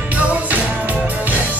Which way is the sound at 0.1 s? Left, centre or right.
Right.